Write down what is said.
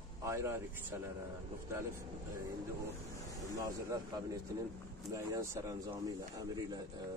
Ayrı-ayrı küçələrə, müxtəlif indi o Nazirlər Kabinetinin müəyyən sərəncamı ilə, əmri ilə.